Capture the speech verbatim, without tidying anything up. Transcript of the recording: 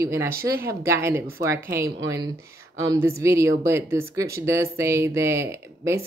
And I should have gotten it before I came on um, this video, but the scripture does say that basically.